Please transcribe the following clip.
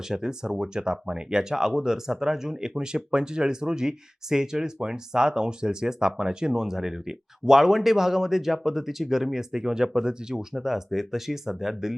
वर्षातील सर्वोच्च तापमान आहे. याच्या अगोदर 17 जून 1945 रोजी 46.7 अंश सेल्सिअस तापमानाची नोंद झालेली होती. वाळवंटी भागामध्ये ज्या पद्धतीची गरमी असते किंवा ज्या पद्धतीची उष्णता असते, तशी सध्या दिल्ली.